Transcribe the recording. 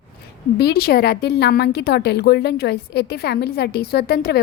बीड शहरातील नामांकित hotel golden choice येथे फॅमिलीसाठी स्वतंत्र.